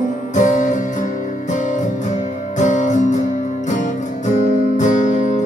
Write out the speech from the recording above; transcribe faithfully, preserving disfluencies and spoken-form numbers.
(no speech)